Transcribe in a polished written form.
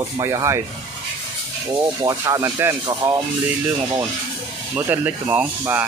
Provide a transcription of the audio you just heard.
ថ្មីអស់ហើយអូពណ៌ឆើតមែនតើក្រហមលីលឿងបងប្អូនមើលទៅលិចហ្មងបាទ។